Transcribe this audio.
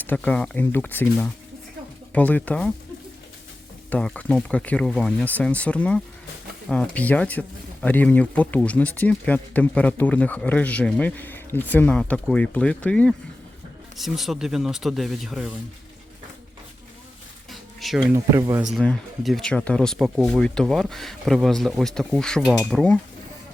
Така індукційна плита. Так, кнопка керування сенсорна. 5 рівнів потужності, 5 температурних режими. І ціна такої плити 799 гривень. Щойно привезли, дівчата розпаковують товар, привезли ось таку швабру.